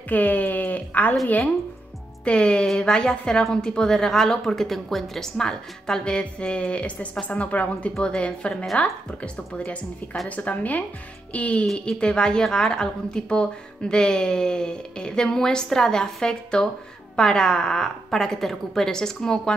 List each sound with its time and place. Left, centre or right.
0.1 s speech: left
2.3 s a woman's voice: centre